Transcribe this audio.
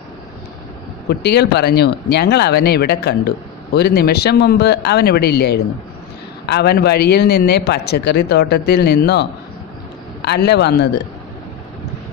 കുട്ടികൾ പറഞ്ഞു, ഞങ്ങൾ അവനെ ഇവിടെ കണ്ടു. ഒരു നിമിഷം മുമ്പ് അവൻ ഇവിടെ ഇല്ലായിരുന്നു. അവൻ വഴിയിൽ നിന്നേ പച്ചക്കറി തോട്ടത്തിൽ നിന്നോ അല്ല വന്നത്.